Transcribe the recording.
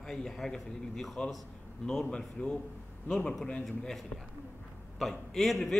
اي حاجة في LAD خالص، normal flow، normal coronary angio من الآخر يعني. طيب إيه ال reverse؟